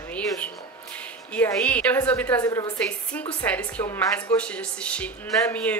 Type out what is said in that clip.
é mesmo? E aí, eu resolvi trazer pra vocês 5 séries que eu mais gostei de assistir na minha